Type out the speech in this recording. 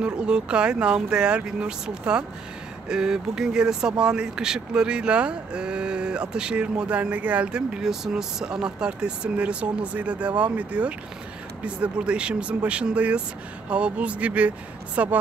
Nur Ulukay, namı değer Binnur Sultan. Bugün gene sabahın ilk ışıklarıyla Ataşehir Modern'e geldim. Biliyorsunuz anahtar teslimleri son hızıyla devam ediyor. Biz de burada işimizin başındayız. Hava buz gibi. Sabah.